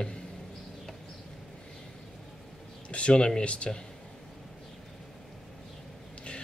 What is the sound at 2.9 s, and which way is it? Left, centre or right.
Speech, left.